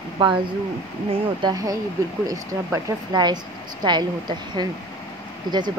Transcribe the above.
बाजू नहीं होता है, ये बिल्कुल इस तरह बटरफ्लाई स्टाइल होता है कि जैसे।